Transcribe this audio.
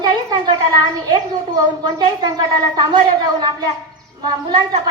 कोणत्याही संकटाला आम्ही एकजूट होऊन, कोणत्याही संकटाला सामोरे जाऊन आपल्या मुलांचा.